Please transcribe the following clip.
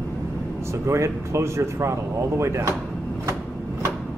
So go ahead and close your throttle all the way down.